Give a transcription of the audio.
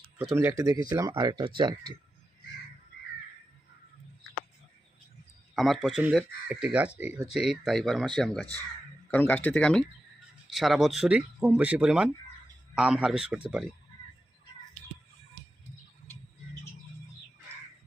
প্রথম যে একটি দেখেছিলাম, আর একটা হচ্ছে আরেকটি। আমার পছন্দের একটি গাছ এই হচ্ছে এই তাই বারোমাসি আম গাছ, কারণ গাছটি থেকে আমি সারা বছরই কম বেশি পরিমাণ আম হারভেস্ট করতে পারি।